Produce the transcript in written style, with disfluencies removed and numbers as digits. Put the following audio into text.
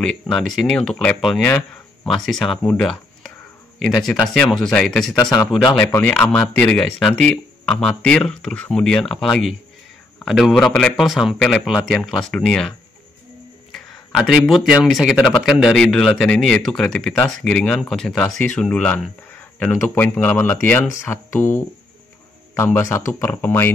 Nah, di sini untuk levelnya masih sangat mudah. Intensitasnya maksud saya, intensitas sangat mudah, levelnya amatir guys. Nanti amatir, terus kemudian apa lagi? Ada beberapa level sampai level latihan kelas dunia. Atribut yang bisa kita dapatkan dari drill latihan ini yaitu kreativitas, giringan, konsentrasi, sundulan. Dan untuk poin pengalaman latihan 1 tambah 1 per pemain.